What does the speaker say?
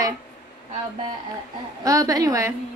But anyway.